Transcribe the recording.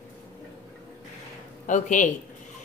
Okay.